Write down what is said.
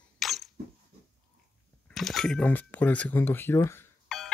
Ok, vamos por el segundo giro.